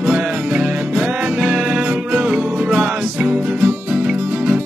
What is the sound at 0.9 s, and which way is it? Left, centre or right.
Music, centre.